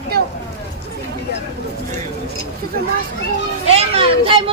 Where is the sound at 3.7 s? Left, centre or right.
Right.